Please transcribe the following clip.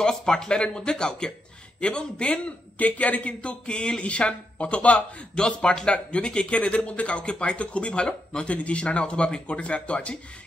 Jos বাটলারের মধ্যে কাউকে। এবং দেন কেকেআর কিন্তু কেএল, ঈশান অথবা জস বাটলার, যদি কেকেআর এদের মধ্যে কাউকে পায় তো খুবই ভালো, নয়তো নীতিশ রানা অথবা ভেঙ্কটেশ আয়ার তো আছে।